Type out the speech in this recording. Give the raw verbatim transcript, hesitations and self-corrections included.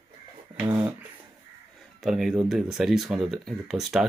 பாருங்கள், இது வந்து இது சர்வீஸ்க்கு வந்தது. இது இப்போ ஸ்டாக்.